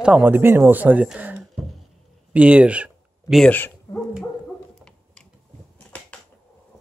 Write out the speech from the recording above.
Tamam hadi benim olsun hadi. 1 1.